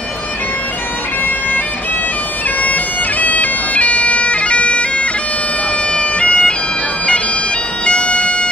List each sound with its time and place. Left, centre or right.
2.6 s bagpipes: left
7.8 s bagpipes: left